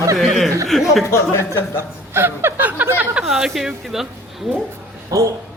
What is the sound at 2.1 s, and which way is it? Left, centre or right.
Speech, right.